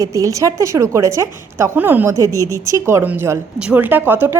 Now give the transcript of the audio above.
তেল ছাড়তে শুরু করেছে, তখন ওর মধ্যে দিয়ে দিচ্ছি গরম জল। ঝোলটা কতটা